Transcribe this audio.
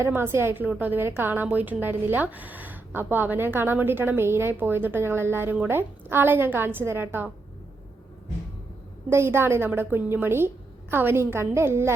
മാസമേ ആയിട്ടുള്ളൂ കേട്ടോ, ഇതുവരെ കാണാൻ പോയിട്ടുണ്ടായിരുന്നില്ല. അപ്പോൾ അവനെ കാണാൻ വേണ്ടിയിട്ടാണ് മെയിനായി പോയത് കേട്ടോ ഞങ്ങളെല്ലാവരും കൂടെ. ആളെ ഞാൻ കാണിച്ചു തരാം കേട്ടോ. ഇതാണ് നമ്മുടെ കുഞ്ഞുമണി. അവനെയും കണ്ട് എല്ലാവരും.